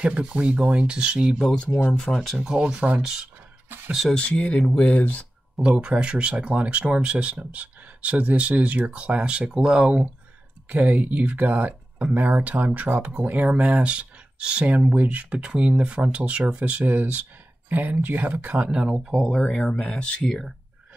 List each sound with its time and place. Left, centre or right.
0.0 s speech: centre
1.7 s speech: left
2.3 s speech: centre
3.6 s a sound: right
4.1 s speech: centre
5.6 s speech: centre
18.7 s speech: centre
19.3 s speech: centre